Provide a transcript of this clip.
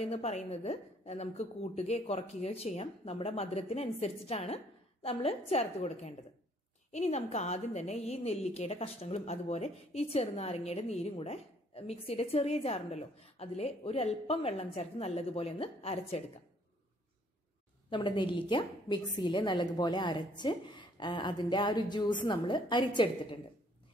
എന്ന് പറയുന്നത് നമുക്ക് കൂട്ടുകയോ കുറയ്ക്കുകയോ ചെയ്യാം. നമ്മുടെ മധുരത്തിനനുസരിച്ചിട്ടാണ് നമ്മൾ ചേർത്ത് കൊടുക്കേണ്ടത്. ഇനി നമുക്ക് ആദ്യം തന്നെ ഈ നെല്ലിക്കയുടെ കഷ്ണങ്ങളും അതുപോലെ ഈ ചെറുനാരങ്ങയുടെ നീരും കൂടെ മിക്സിയുടെ ചെറിയ ജാറുണ്ടല്ലോ അതിലെ ഒരു അല്പം വെള്ളം ചേർത്ത് നല്ലതുപോലെ ഒന്ന് അരച്ചെടുക്കാം. നമ്മുടെ നെല്ലിക്ക മിക്സിയിൽ നല്ലതുപോലെ അരച്ച് അതിന്റെ ആ ഒരു ജ്യൂസ് നമ്മൾ അരിച്ചെടുത്തിട്ടുണ്ട്.